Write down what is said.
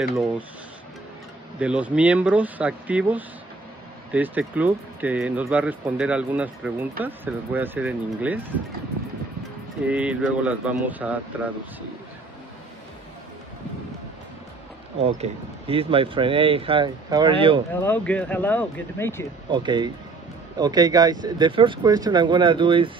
De los miembros activos de este club que nos va a responder algunas preguntas. Se las voy a hacer en inglés y luego las vamos a traducir. Okay, he's my friend. Hey, hi, how are you? Hello, good. Hello, good to meet you. Okay, guys. The first question I'm gonna do is